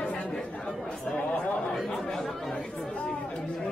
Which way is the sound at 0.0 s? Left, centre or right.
Left.